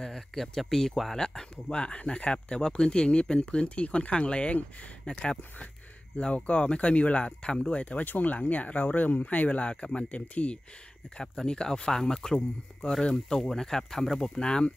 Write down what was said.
เกือบจะปีกว่าแล้วผมว่านะครับ แต่ว่าพื้นที่อย่างนี้เป็นพื้นที่ค่อนข้างแล้งนะครับ เราก็ไม่ค่อยมีเวลาทำด้วย แต่ว่าช่วงหลังเนี่ยเราเริ่มให้เวลากับมันเต็มที่นะครับ ตอนนี้ก็เอาฟางมาคลุมก็เริ่มโตนะครับทำระบบน้ำ